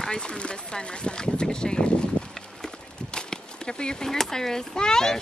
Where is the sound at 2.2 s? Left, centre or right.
Left.